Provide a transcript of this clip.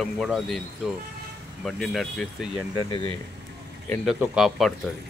కూడా దీంతో బండి నడిపిస్తే ఎండతో కాపాడుతుంది.